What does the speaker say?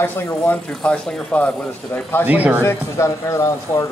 Slinger 1 through PieSlinger 5 with us today. PieSlinger 6 is down at Merritt Island, Florida.